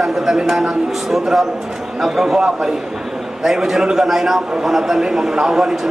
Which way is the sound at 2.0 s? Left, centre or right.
Centre.